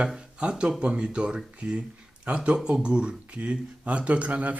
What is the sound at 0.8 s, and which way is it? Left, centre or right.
Speech, right.